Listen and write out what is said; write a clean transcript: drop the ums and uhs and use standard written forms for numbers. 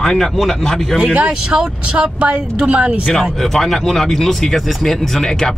1,5 Monaten habe ich irgendwie. Egal, schaut bei Dumanis rein. Genau, vor 1,5 Monaten habe ich eine Nuss gegessen, ist mir hinten so eine Ecke.